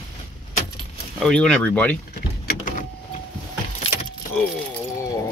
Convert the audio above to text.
How we doing, everybody? Oh.